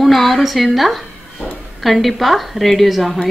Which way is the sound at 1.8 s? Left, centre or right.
Centre.